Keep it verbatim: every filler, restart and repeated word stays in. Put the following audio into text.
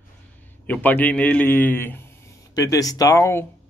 Eu paguei nele pedestal.